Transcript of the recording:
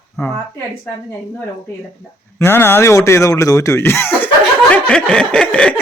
Party അടിസ്ഥാനത്തിൽ ഞാൻ ഇന്നുവരെ വോട്ട് ചെയ്തിട്ടില്ല. ഞാൻ ആദ്യം വോട്ട് ചെയ്ത പുള്ളി തോറ്റുപോയി.